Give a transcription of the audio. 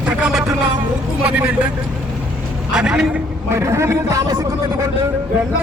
പറ്റുന്ന മൂക്കും അതിനുണ്ട്. അതിന് മരുഭൂമിയിൽ താമസിക്കുന്നത് കൊണ്ട് വെള്ളം.